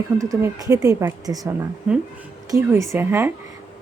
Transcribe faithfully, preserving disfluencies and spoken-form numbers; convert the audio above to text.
এখন তো তুমি খেতেই পারতেছো না। হুম, কি হয়েছে? হ্যাঁ।